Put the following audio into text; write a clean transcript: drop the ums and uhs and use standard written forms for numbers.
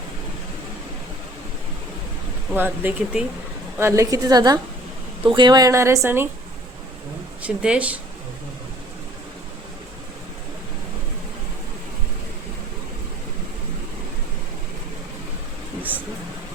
वाजले किती? वाजले किती दादा? तू केव्हा येणार आहेस? आणि सिद्धेश?